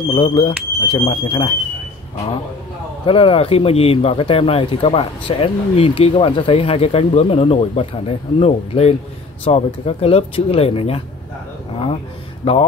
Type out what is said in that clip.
Một lớp nữa ở trên mặt như thế này. Đó. Thế là khi mà nhìn vào cái tem này thì các bạn sẽ nhìn kỹ, các bạn sẽ thấy hai cái cánh bướm này nó nổi bật hẳn lên, nó nổi lên so với các cái lớp chữ nền này nhá. Đó. Đó.